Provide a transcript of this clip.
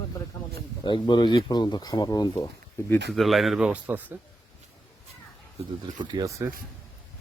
একবার ওই যে পর্যন্ত খামার পর্যন্ত বিদ্যুতের লাইনের ব্যবস্থা আছে, বিদ্যুতের খুঁটি আছে।